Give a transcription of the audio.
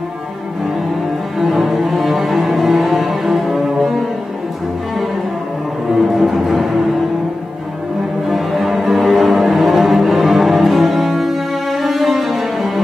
(no speech)